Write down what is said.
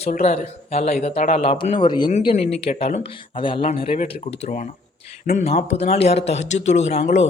சொல்கிறாரு, அல்லாஹ் இதை தாடா அல்லா அப்படின்னு ஒரு எங்கே நின்று கேட்டாலும் அதை அல்லாஹ் நிறைவேற்றி கொடுத்துருவானா. இன்னும் 40 நாள் யார் தஹஜ்ஜுத் தொழுகிறாங்களோ.